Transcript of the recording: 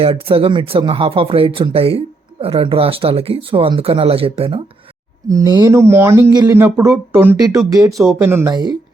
అటు సగం ఇటు సగం half half rights ఉంటాయి రెండు రాష్ట్రాలకి. సో అందుకని అలా చెప్పాను. నేను మార్నింగ్ వెళ్ళినప్పుడు 22 గేట్స్ ఓపెన్ ఉన్నాయి.